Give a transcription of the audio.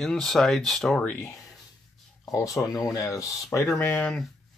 Inside Story, also known as Spider-Man.